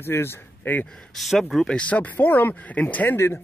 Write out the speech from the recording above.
This is a subgroup, a subforum intended